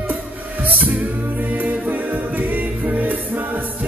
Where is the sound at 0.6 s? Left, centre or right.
Right.